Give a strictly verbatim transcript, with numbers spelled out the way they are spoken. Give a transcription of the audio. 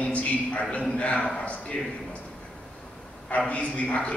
Teeth, I know now how scared he must have been. How easily I could